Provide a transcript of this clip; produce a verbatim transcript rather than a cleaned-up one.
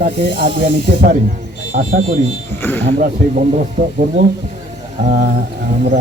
তাকে আগিয়ে নিতে পারি, আশা করি আমরা সেই বন্দোবস্ত করব। আমরা।